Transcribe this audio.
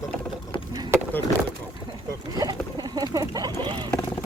덜컥 덜컥 덜컥.